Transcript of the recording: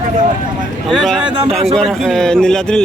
আমরা টাঙ্গুয়ার নীলাদ্রি।